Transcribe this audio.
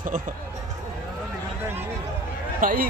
भाई।